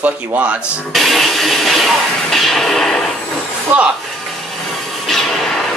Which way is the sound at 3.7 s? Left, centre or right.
Right.